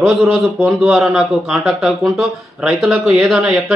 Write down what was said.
రోజు రోజు ఫోన్ ద్వారా నాకు కాంటాక్ట్ అవ్వకుంటూ రైతులకు ఏదైనా ఎక్కడ.